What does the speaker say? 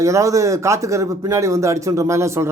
ஏதாவது காற்று கருப்பு பின்னாடி வந்து அடிச்சுன்ற மாதிரிலாம் சொல்கிறாங்க.